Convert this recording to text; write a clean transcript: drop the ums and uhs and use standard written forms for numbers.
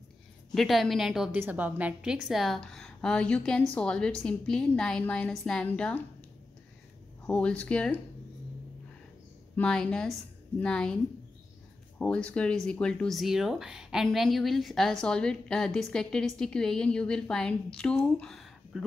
Determinant of this above matrix. You can solve it simply: 9 minus lambda whole square minus 9 whole square is equal to 0, and when you will solve it this characteristic equation, you will find two